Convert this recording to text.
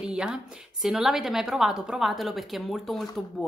Se non l'avete mai provato, provatelo perché è molto molto buono.